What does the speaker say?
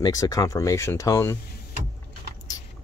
Makes a confirmation tone.